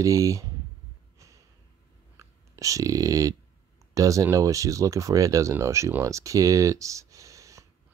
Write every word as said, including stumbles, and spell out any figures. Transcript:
She doesn't know what she's looking for yet, doesn't know if she wants kids.